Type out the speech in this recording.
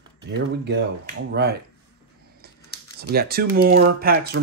Here we go. All right. So we got two more packs.